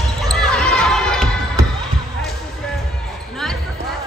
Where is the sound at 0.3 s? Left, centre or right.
Centre.